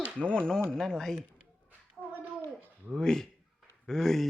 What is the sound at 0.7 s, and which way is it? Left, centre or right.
Speech, centre.